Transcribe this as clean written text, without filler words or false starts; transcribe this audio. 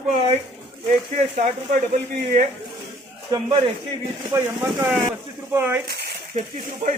रुपये, 160 रुपये double B, 100, 120 रुपये एम, 35 रुपये, 36 रुपये.